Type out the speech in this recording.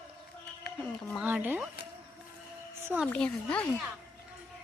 இங்கே மாடு. ஸோ அப்படியே வந்தால்.